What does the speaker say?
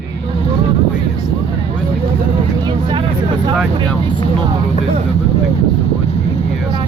Виїзд Винників. І питанням номер один для Винника сьогодні є.